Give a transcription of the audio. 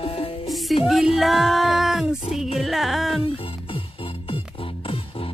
Sige lang, sige lang.